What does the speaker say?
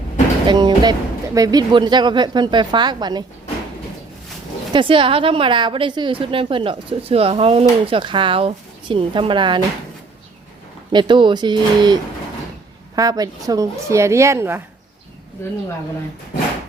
จังได้ไปบิดบุญจังก็เพิ่นไปฟากบัดนี้ ก็เสื้อเฮาธรรมดาบ่ได้ซื้อชุดนั้นเพิ่นดอกเสื้อเฮานุ่งเสื้อขาวชิ้นธรรมดานี่ แม่ตู้สิ พาไปส่งเสียเรียนว่ะ เดือนหนึ่งว่าอะไร